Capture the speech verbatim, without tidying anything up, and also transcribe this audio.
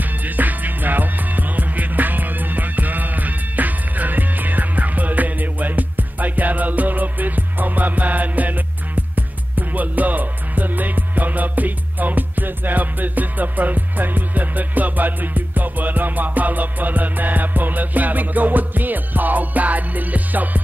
This is you now. I don't get hard, oh my God. But anyway, I got a little bitch on my mind and who I love to lick on a peephole. Dress down, bitch, it's the first time you at the club. I knew you go, but I'ma holler for the nine four. Let's Here we go again, Paul riding in the show.